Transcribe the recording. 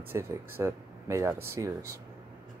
Scientific, except made out of Sears.